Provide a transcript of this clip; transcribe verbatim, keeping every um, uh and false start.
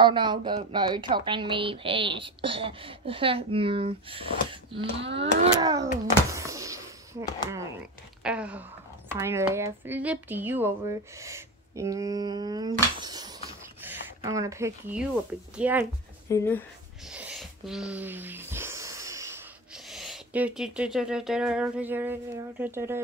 Oh no, no, no, choking me, please. Oh, finally, I flipped you over. Mm. I'm gonna pick you up again.